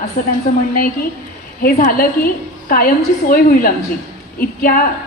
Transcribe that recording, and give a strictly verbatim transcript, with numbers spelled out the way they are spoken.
असं त्यांचं म्हणणं आहे की हे झालं की कायमची सोय होईल आमची इतक्या.